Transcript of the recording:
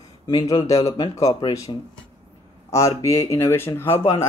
Mineral Development Corporation. RBI Innovation Hub and